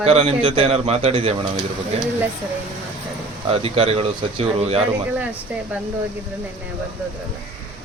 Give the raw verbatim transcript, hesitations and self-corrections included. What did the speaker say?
ಸರ್ಕಾರ ನಿಮ್ಮ ಜೊತೆ ಏನಾದ್ರು ಮಾತಾಡಿದ್ಯಾ ಮೇಡಮ್ ಇದ್ರ ಬಗ್ಗೆ? ಇಲ್ಲ ಸರ್, ಏನು ಮಾತಾಡಿ. ಅಧಿಕಾರಿಗಳು, ಸಚಿವರು ಯಾರು? ಅಧಿಕಾರಿಗಳು ಅಷ್ಟೇ ಬಂದು ಹೋಗಿದ್ರು, ನಿನ್ನೆ ಬಂದೋದ್ರಲ್ಲ.